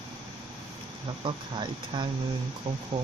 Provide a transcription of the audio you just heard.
แล้วก็ขาอีกข้างหนึ่งโค้งๆ